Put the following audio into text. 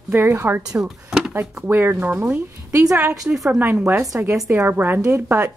Very hard to like wear normally. These are actually from Nine West. I guess they are branded, but